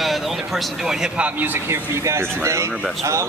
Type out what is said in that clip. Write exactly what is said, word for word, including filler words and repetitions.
Uh, the only person doing hip-hop music here for you guys today. Here's my owner, Best Uh,